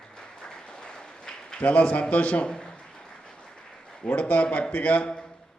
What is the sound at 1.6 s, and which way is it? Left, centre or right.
Speech, left.